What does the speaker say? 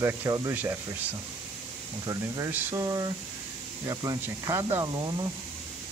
Aqui é o do Jefferson. Controle do inversor e a plantinha. Cada aluno.